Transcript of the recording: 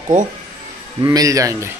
आपको मिल जाएंगे।